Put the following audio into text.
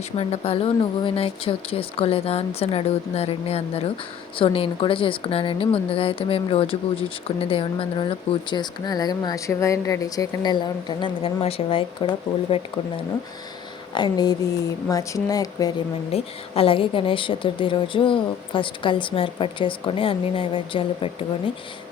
మండపాలు నువ్వు వినాయక చవితి చేసుకోలేదా అనేసి అని అడుగుతున్నారండి అందరూ. సో నేను కూడా చేసుకున్నానండి. ముందుగా అయితే మేము రోజు పూజించుకునే దేవుని మందిరంలో పూజ చేసుకుని, అలాగే మా శివాయిని రెడీ చేయకుండా ఎలా ఉంటాను, అందుకని మా శివాయికి కూడా పూలు పెట్టుకున్నాను. అండ్ ఇది మా చిన్న అక్వేరియం అండి. అలాగే గణేష్ చతుర్థి రోజు ఫస్ట్ కలశం ఏర్పాటు చేసుకొని అన్ని నైవేద్యాలు పెట్టుకొని.